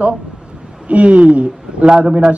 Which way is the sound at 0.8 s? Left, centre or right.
Right.